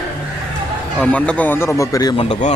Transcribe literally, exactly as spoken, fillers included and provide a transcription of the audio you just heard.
மண்டபம் வந்து ரொம்ப பெரிய மண்டபம்.